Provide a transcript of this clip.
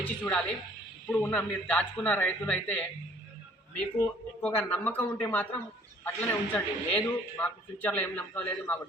వేచి చూడాలి. ఇప్పుడు ఉన్న మీరు దాచుకున్న రైతులు అయితే మీకు ఎక్కువగా నమ్మకం ఉంటే మాత్రం అట్లనే ఉంచండి. లేదు మాకు ఫ్యూచర్లో ఏం నమ్మకం లేదు, మాకు.